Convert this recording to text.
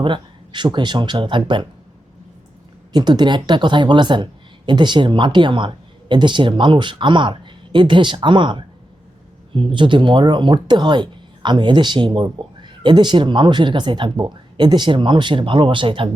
না, সুখে সংসারে থাকবেন। কিন্তু তিনি একটা কথাই বলেছেন, এদেশের মাটি আমার, এদেশের মানুষ আমার, এদেশ আমার, যদি মরতে হয় আমি এদেশেই মরব, এদেশের মানুষের কাছেই থাকবো, এদেশের মানুষের ভালোবাসায় থাকবো।